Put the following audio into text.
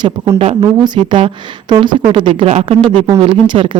చెప్పకుండా నువ్వు సీత తులసికోట దగ్గర అఖండ దీపం వెలిగించారు కదా.